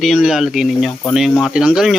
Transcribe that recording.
Yung nilalagay ninyo. Kung ano yung mga tinanggal nyo.